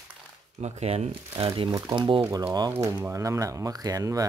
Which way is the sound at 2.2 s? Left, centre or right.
Right.